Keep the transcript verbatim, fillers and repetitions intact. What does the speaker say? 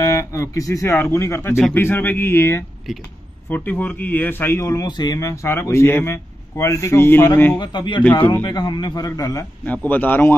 मैं किसी से आर्गू नहीं करता। छब्बीस रुपए की ये है, ठीक है, फोर्टी फोर की ये है, size almost same है, सारा कुछ सेम है, क्वालिटी का फर्क होगा तभी अठारह रुपए का हमने फर्क डाला है। मैं आपको बता रहा हूँ।